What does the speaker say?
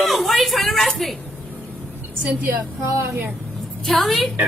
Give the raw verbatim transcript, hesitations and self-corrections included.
No, why are you trying to arrest me? Cynthia, crawl out here. Tell me.